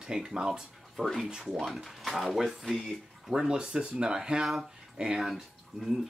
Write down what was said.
Tank mounts for each one. With the rimless system that I have and